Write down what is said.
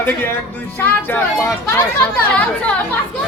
দেখি 1 2 3 4 5 6 7 8।